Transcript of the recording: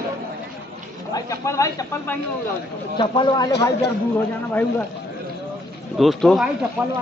भाई चप्पल, भाई चप्पल पहन। चप्पल वाले भाई जरा दूर हो जाना भाई उधर। दोस्तों। भाई चप्पल।